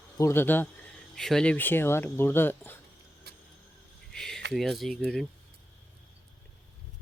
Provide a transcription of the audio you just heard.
Burada da şöyle bir şey var. Burada şu yazıyı görün.